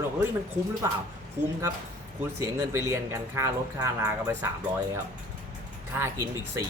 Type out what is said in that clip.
บอกเฮ้ยมันคุ้มหรือเปล่า คุ้มครับ คุณเสียเงินไปเรียนกันค่ารถค่าลาก็ไป 300แล้ว ค่ากินอีก